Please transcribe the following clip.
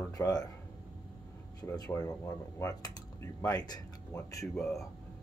5. So that's why you might want to.